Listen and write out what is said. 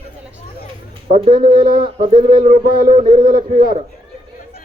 18,000 రూపాయలు నీరజలక్ష్మి గారు.